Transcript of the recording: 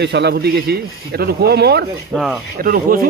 এই চলা ফুটি গেছি, এইটো দেখুৱাও মোৰ, এইটো দেখুৱাইছো।